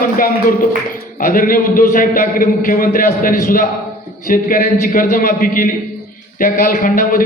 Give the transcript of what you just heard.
आपण काम करतो. आदरणीय उद्धवसाहेब ठाकरे मुख्यमंत्री असताना सुद्धा शेतकऱ्यांची कर्जमाफी केली. त्या कालखंडामध्ये.